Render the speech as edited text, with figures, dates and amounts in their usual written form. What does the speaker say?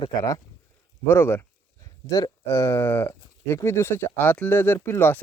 करा, बरोबर. जर 21 दिवसाच्या आतलं जर पिल्लू असेल.